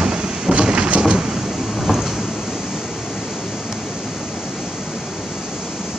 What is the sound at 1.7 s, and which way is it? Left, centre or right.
Sliding door, centre.